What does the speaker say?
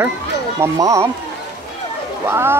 My mom. Wow.